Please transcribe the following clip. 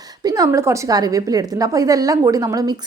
പിന്നെ നമ്മൾ കുറച്ച് കറിവേപ്പില എടുത്തിട്ടുണ്ട്. അപ്പോൾ ഇതെല്ലാം കൂടി നമ്മൾ മിക്സ്